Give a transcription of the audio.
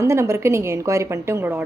அந்த நம்பருக்கு நீங்கள் என்கொயரி பண்ணிட்டு உங்களோட.